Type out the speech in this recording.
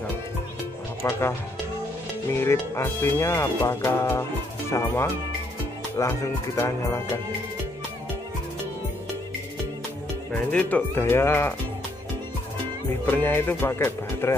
Apakah mirip aslinya, apakah sama? Langsung kita nyalakan. Nah, ini untuk daya wipernya itu pakai baterai.